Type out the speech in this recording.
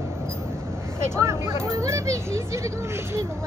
Okay, tell me when you're gonna. Would it be easier to go in between the